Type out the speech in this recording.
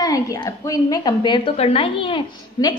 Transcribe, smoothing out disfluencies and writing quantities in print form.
है कि आपको इनमें कंपेयर तो करना ही है। नेक्स्ट।